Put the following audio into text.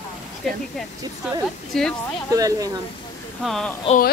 ठीक है। चिप्स 12 है हम। हाँ और।